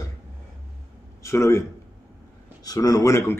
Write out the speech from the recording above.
Suena bien. Suena una buena conquista.